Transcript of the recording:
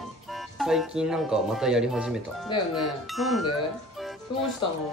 最近なんかまたやり始めた。だよね。なんで？どうしたの？